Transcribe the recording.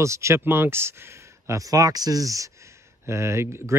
Chipmunks, foxes, gray.